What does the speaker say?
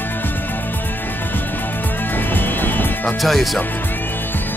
I'll tell you something.